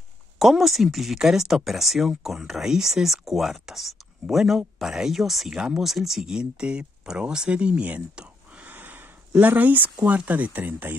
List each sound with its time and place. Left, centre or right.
0.4 s speech: centre
5.5 s speech: right
5.8 s speech: centre
6.3 s speech: centre
8.6 s a sound: right
9.4 s speech: right